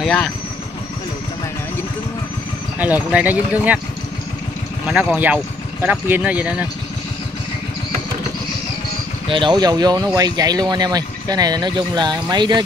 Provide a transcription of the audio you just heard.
Ra. Cái lượt trong đây nó dính cứng quá. Cái lượt trong đây nó dính cứng ngắc mà nó còn dầu, cái đắp zin nó gì đây nè. Rồi đổ dầu vô nó quay chạy luôn anh em ơi. Cái này là nói chung là mấy đứa.